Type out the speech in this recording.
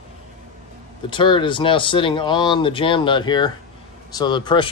The turret is now sitting on the jam nut here, so the pressure